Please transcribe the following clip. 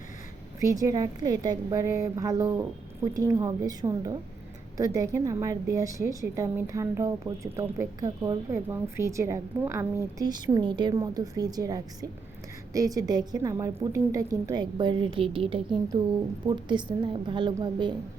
ফ্রিজে রাখলে এটা একবারে ভালো পুডিং হবে, সুন্দর। তো দেখেন আমার দেয়া শেষ। এটা আমি ঠান্ডা হওয়া পর্যন্ত অপেক্ষা করব এবং ফ্রিজে রাখবো। আমি 30 মিনিটের মতো ফ্রিজে রাখছি। তো এই যে দেখেন আমার পুডিংটা কিন্তু একবারে রেডি। এটা কিন্তু পড়তেছে না, ভালোভাবে।